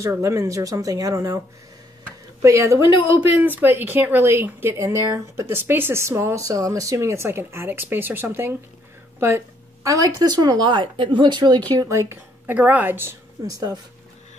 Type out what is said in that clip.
Or lemons or something, I don't know. But yeah, the window opens, but you can't really get in there. But the space is small, so I'm assuming it's like an attic space or something. But I liked this one a lot. It looks really cute, like a garage and stuff.